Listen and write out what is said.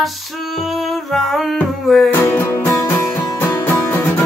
I should run away.